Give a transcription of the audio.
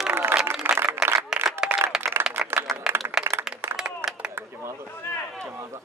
Chiamata.